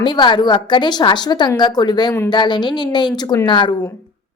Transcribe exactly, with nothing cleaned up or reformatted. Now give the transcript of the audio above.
స్వామివారు అక్కడే శాశ్వతంగా కొలువై ఉండాలని నిర్ణయించుకున్నారు.